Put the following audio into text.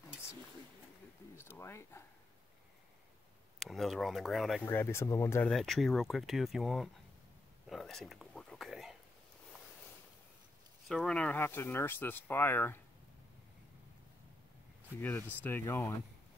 Let's see if we can get these to light. And those are on the ground. I can grab you some of the ones out of that tree real quick too if you want. They seem to work okay. So we're going to have to nurse this fire to get it to stay going.